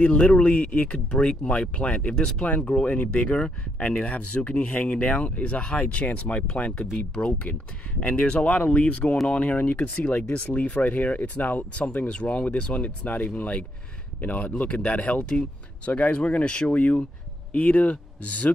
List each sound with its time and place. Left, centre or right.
0.2 s speech: centre
0.5 s speech: left
1.1 s speech: centre
8.0 s speech: left
12.7 s speech: left
14.6 s speech: left